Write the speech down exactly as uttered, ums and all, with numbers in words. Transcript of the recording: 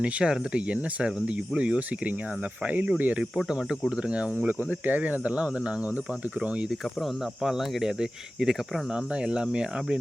நிஷா இருந்துட்டு, என்ன சார் வந்து இவ்வளோ யோசிக்கிறீங்க, அந்த ஃபைலுடைய ரிப்போர்ட்டை மட்டும் கொடுத்துருங்க, உங்களுக்கு வந்து தேவையானதெல்லாம் வந்து நாங்கள் வந்து பார்த்துக்குறோம், இதுக்கப்புறம் வந்து அப்பாலாம் கிடையாது, இதுக்கப்புறம் நான் தான் எல்லாமே அப்படின்னு.